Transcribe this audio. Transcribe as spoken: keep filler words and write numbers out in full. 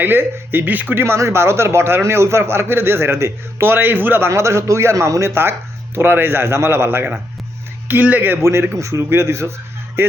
নাইলে এই বিশ কোটি মানুষ ভারতের বর্ডার নিয়ে ওই পার পার করে দিয়ে ছেড়ে দে। তোরা এই পুরা বাংলাদেশে তুই আর মামুনে থাক, তোরা এই যায় ঝামেলা ভাল লাগে না। কি লেগে বোন এরকম শুরু করে দিছস? এ।